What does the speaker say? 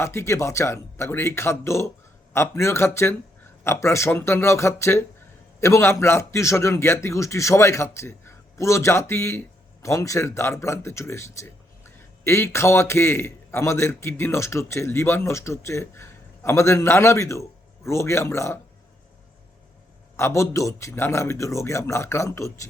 জাতিকে বাঁচান। তারপরে এই খাদ্য আপনিও খাচ্ছেন, আপনার সন্তানরাও খাচ্ছে এবং আপনার আত্মীয় স্বজন, জ্ঞাতি গোষ্ঠী সবাই খাচ্ছে। পুরো জাতি ধ্বংসের দ্বার প্রান্তে চলে এসেছে। এই খাওয়া খেয়ে আমাদের কিডনি নষ্ট হচ্ছে, লিভার নষ্ট হচ্ছে, আমাদের নানাবিধ রোগে আমরা আবদ্ধ হচ্ছি, নানাবিধ রোগে আমরা আক্রান্ত হচ্ছি।